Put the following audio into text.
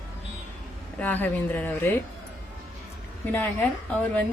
ராகவேந்திரர் அவர். விநாயகர் அவர் வந்து.